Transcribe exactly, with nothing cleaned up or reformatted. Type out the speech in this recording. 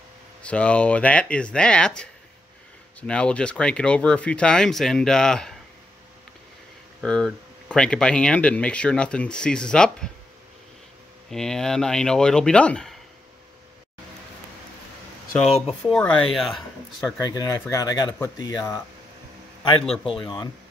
So that is that. So now we'll just crank it over a few times and, uh, or crank it by hand and make sure nothing seizes up. And I know it'll be done. So before I, uh, start cranking it, I forgot I gotta put the, uh, idler pulley on.